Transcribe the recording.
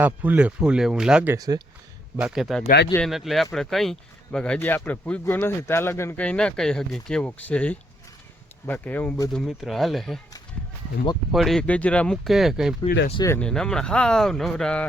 આ ફૂલે ફૂલ એવું લાગે છે. બાકી તો ગાજે ને એટલે આપણે કંઈ, બાકી હજી આપણે પૂગ્યો નથી ત્યાં લગન કંઈ ના કંઈ હગી કેવોક છે એ. બાકી એવું બધું મિત્ર હાલે છે. મગફળી ગજરા મૂકે, કંઈ પીડા છે ને હમણાં હાવ નવરા.